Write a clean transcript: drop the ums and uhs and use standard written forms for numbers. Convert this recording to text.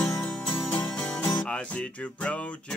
I see too proud.